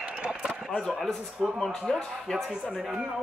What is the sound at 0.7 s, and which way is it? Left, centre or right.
Chop, centre.